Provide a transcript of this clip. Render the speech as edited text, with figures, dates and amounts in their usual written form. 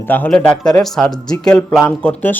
তাহলে ডাক্তারের surgical plan করতে।